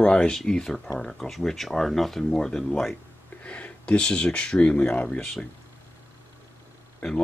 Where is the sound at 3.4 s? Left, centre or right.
Left.